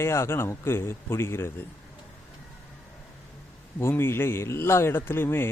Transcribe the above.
நமக்கு பொழிகிறது. பூமியிலே எல்லா இடத்துலையுமே.